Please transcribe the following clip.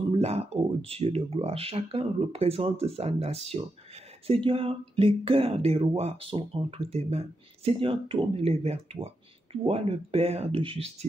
Là, ô Dieu de gloire, chacun représente sa nation. Seigneur, les cœurs des rois sont entre tes mains. Seigneur, tourne-les vers toi. Toi, le Père de justice.